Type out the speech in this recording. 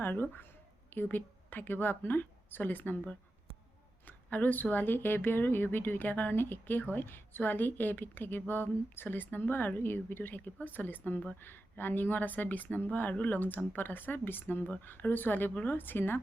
আৰু UBত থাকিব আপোনাৰ 40 নম্বৰ। আৰু ছোৱালী AB আৰু UB দুয়োটাৰ কাৰণে একেই হয়। ছোৱালী ABত থাকিব 40 নম্বৰ আৰু UBতো থাকিব 40 নম্বৰ। ৰানিঙত আছে 20 নম্বৰ আৰু লং জাম্পত আছে 20 নম্বৰ। আৰু ছোৱালীবোৰৰ চিন আপ।